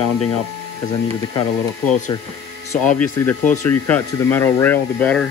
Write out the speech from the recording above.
Rounding up because I needed to cut a little closer. So obviously the closer you cut to the metal rail, the better.